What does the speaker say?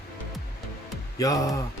야.